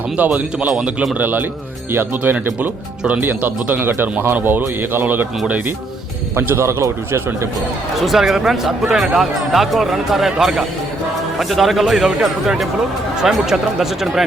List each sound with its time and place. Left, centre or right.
0.3 s speech: centre
6.3 s a man's voice: right
7.9 s speech: centre